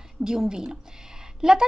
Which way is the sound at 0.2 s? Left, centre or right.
Centre.